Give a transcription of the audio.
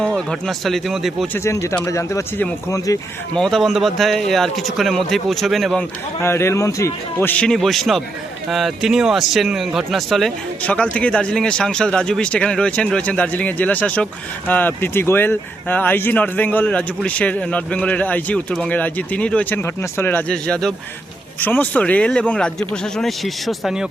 ঘটনাস্থলে ইতিমধ্যে পৌঁছেছেন, যেটা আমরা জানতে পারছি যে মুখ্যমন্ত্রী মমতা বন্দ্যোপাধ্যায় আর কিছুক্ষণের মধ্যেই পৌঁছবেন এবং রেলমন্ত্রী অশ্বিনী বৈষ্ণব তিনিও আসছেন ঘটনাস্থলে। সকাল থেকেই দার্জিলিংয়ের সাংসদ রাজু বিষ্ট এখানে রয়েছেন দার্জিলিংয়ের জেলাশাসক প্রীতি গোয়েল, আইজি নর্থ বেঙ্গল, রাজ্য পুলিশের নর্থ বেঙ্গলের আইজি, উত্তরবঙ্গের আইজি তিনি রয়েছেন ঘটনাস্থলে, রাজেশ যাদব, সমস্ত রেল এবং রাজ্য প্রশাসনের শীর্ষস্থানীয়।